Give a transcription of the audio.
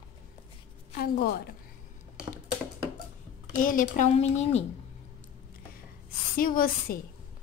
Agora, ele é pra um menininho. Se você